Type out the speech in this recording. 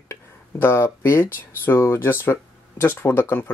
The page. So just for the confirmation.